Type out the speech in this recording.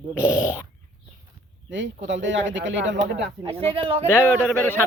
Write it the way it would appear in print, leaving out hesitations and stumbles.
এই কোদাল দিয়ে আগে দেখলে এটা লগে আসেনি। দেখ ওটার বেড়ে।